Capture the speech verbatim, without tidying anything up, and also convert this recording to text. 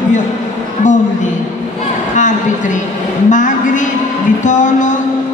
Bondi. Arbitri Magri, Vitolo.